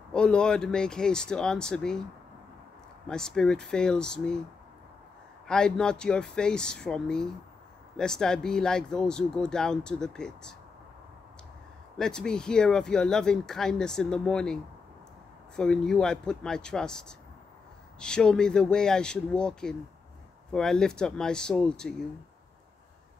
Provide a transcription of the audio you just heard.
O Lord, make haste to answer me. My spirit fails me. Hide not your face from me, lest I be like those who go down to the pit. Let me hear of your loving kindness in the morning, for in you I put my trust. Show me the way I should walk in, for I lift up my soul to you.